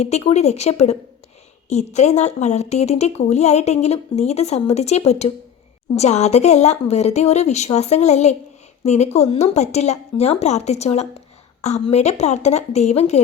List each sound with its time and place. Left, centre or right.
0.0 s speech: left